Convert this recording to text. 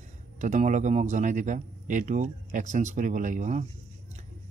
তো তোমালোকে মোক জনাই দিবা। এইটো এক্সচেঞ্জ কৰিব লাগিব। হা।